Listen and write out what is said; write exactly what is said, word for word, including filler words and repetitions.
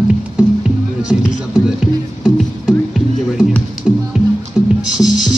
I'm gonna change this up a bit. Get ready here.